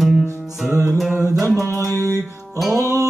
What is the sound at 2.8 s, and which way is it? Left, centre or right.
Music, right.